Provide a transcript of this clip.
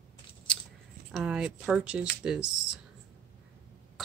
I purchased this.